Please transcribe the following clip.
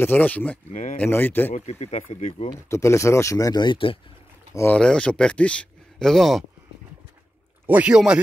Απελευθερώσουμε. Ναι, εννοείται. Ό,τι πει το αφεντικό. Το απελευθερώσουμε, εννοείται. Ωραίος ο παίχτης. Εδώ. Όχι ο μαθητής.